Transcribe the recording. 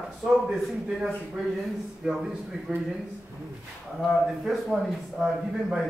Solve the simultaneous equations. We have these two equations. The first one is given by